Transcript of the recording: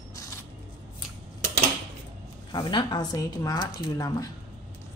ဟုတ်ပြီနော်။အဲဆိုရင်ဒီမှာဒီလိုလာမှာ။